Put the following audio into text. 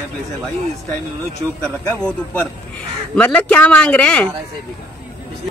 पैसे भाई इस टाइम इन्होंने चौक कर रखा है बहुत ऊपर। मतलब क्या मांग रहे हैं?